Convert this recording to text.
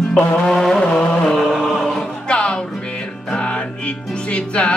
Oh, gaur bertan ikusitza.